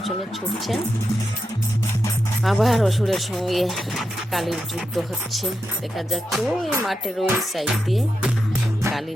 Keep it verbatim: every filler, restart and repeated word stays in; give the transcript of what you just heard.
পিছনে ছুটছেন। আবার অসুরের সঙ্গে কালীর যুদ্ধ হচ্ছে, দেখা যাচ্ছে ওই মাঠের ওই সাইড দিয়ে কালী।